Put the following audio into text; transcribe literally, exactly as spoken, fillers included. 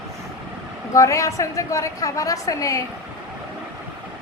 ঘরে আছেন যে, ঘরে খাবার আছে নে?